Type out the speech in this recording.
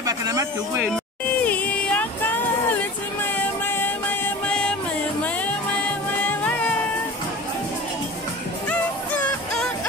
Bakana mate wenu.